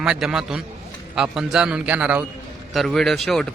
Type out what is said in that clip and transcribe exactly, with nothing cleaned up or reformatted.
माध्यमातून आपण जाणून घेणार आहोत. तर व्हिडिओ शेवट.